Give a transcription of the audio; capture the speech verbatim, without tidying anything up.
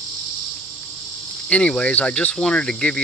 Anyways, I just wanted to give you